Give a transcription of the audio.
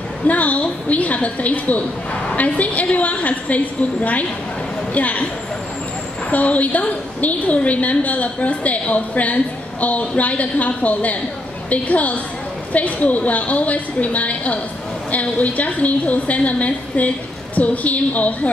Now we have a Facebook. I think everyone has Facebook, right? Yeah. So we don't need to remember the birthday of friends or write a card for them, because Facebook will always remind us, and we just need to send a message to him or her.